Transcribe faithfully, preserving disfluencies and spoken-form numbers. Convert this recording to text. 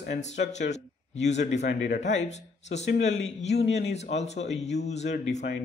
And structures user-defined data types. So similarly, union is also a user-defined.